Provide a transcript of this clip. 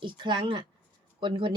อีกครั้งอ่ะ คนคน